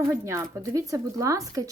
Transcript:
Доброго дня. Подивіться, будь ласка,